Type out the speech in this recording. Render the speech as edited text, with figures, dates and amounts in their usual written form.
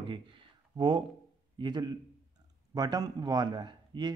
होगी वो ये जो बॉटम वाल्व है ये।